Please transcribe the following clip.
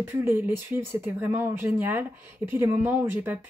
J'ai pu les suivre, c'était vraiment génial. Et puis les moments où j'ai pas pu.